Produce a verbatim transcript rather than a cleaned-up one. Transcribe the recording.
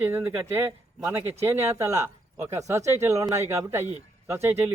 ఎందుకంటే మనకి చేనేతల ఒక సొసైటీలు ఉన్నాయి కాబట్టి అవి సొసైటీలు.